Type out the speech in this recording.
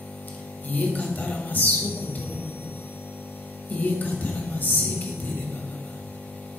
Ye kataramasokotoromobobo. Ye kataramasiketerebababa.